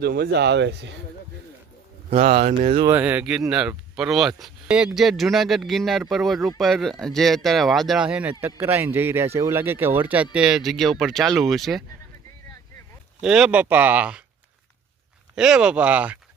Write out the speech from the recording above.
જો મજા આવે છે. હા, અને જો અહીંયા ગિરનાર પર્વત. એક જે જુનાગઢ ગિરનાર પર્વત ઉપર જે અત્યારે વાદળા છે ને ટકરાઈને જઈ રહ્યા છે, એવું લાગે કે વરસાદ તે જગ્યા ઉપર ચાલુ હશે. એ બાપા, એ બાપા.